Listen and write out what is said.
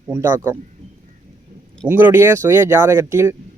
உண்டாக்கும். உங்களுடைய சுய ஜாதகத்தில்